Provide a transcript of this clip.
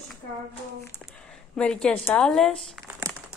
Μερικές άλλες.